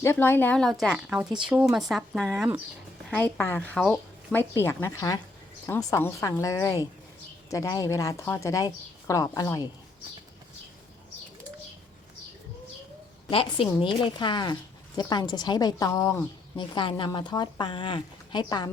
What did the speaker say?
เรียบร้อยแล้วเราจะเอาทิชชู่มาซับน้ำให้ปลาเขาไม่เปียกนะคะ ทั้งสองฝั่งเลย จะได้เวลาทอดจะได้กรอบอร่อย และสิ่งนี้เลยค่ะเจ๊ปันจะใช้ใบตองในการนำมาทอดปลาให้ปลา